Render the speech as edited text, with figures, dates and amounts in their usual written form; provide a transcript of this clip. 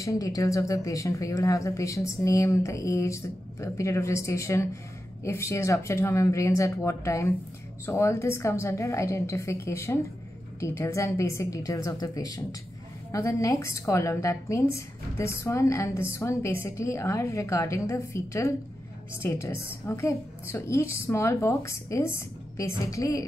Details of the patient, where you will have the patient's name, the age, the period of gestation, if she has ruptured her membranes at what time. So all this comes under identification details and basic details of the patient. Now the next column, that means this one and this one basically are regarding the fetal status. Okay, so each small box is basically